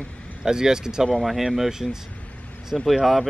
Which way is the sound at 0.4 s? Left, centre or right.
Centre.